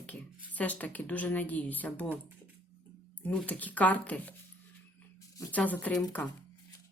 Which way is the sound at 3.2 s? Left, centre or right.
Centre.